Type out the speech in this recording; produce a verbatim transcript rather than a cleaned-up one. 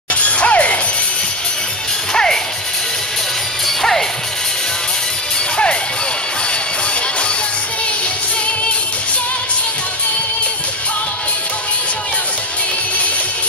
嘿，嘿，嘿，嘿。